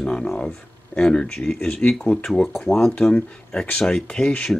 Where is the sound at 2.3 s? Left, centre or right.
Centre.